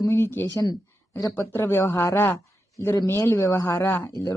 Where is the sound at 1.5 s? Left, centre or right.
Left.